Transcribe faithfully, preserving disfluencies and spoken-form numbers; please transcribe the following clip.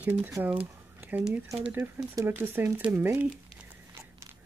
Can tell. Can you tell the difference? They look the same to me.